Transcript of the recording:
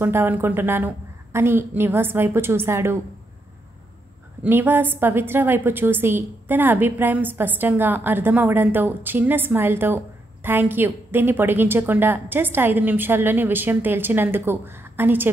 చేసుకుంటావనుకుంటున్నాను అని నివాస్ వైపు చూశాడు. నివాస్ పవిత్ర వైపు చూసి తన అభిప్రాయం స్పష్టంగా అర్థమవడంతో చిన్న స్మైల్తో thank you, దీన్ని పొడిగించకుండా జస్ట్ 5 నిమిషాల్లోనే విషయం తేల్చినందుకు అని చెప్పి.